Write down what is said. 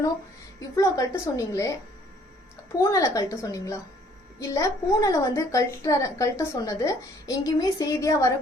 இவ்வளோ கழட்ட சொன்னீங்களே, பூனலை கழட்ட சொன்னீங்களா? இல்லை பூனலை வந்து கழட்ட சொன்னது எங்கேயுமே செய்தியாக வர.